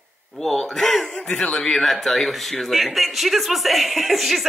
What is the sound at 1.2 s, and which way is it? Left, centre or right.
Speech, left.